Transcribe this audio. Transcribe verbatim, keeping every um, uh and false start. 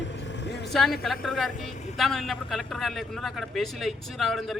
ఈ విషయాన్ని కలెక్టర్ గారికి ఇద్దామని వెళ్ళినప్పుడు కలెక్టర్ గారు లేకుండా అక్కడ పేషీలో ఇచ్చి రావడం జరిగింది.